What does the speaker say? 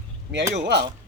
เมียอยู่เปล่า